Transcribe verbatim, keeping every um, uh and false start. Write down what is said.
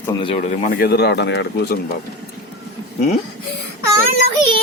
వస్తుంది చూడు, మనకి ఎదురు రావడానికి అక్కడ కూర్చుంది పాపం. ఉం? నాకు.